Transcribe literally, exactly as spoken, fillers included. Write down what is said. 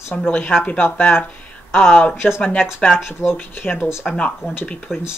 So I'm really happy about that. Uh, just my next batch of Loki candles, I'm not going to be putting